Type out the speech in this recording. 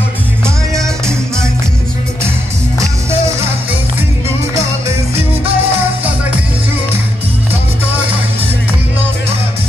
माया तिमीलाई दिन्छु, रातो रातो सिन्दुरले सिउँदो सजाइदिन्छु।